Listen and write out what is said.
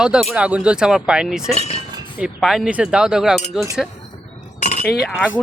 দাও করে আগুন জ্বলছে আমার পায়ের নিচে। এই পায়ের নিচে দাও দাও করে আগুন জ্বলছে। এই আগুন।